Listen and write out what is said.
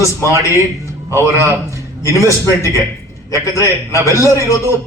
ಮಾಡಿ ಅವರ ಇನ್ವೆಸ್ಟ್ಮೆಂಟ್ಗೆ. ಯಾಕಂದ್ರೆ ನಾವೆಲ್ಲರೂ ಇರೋದು.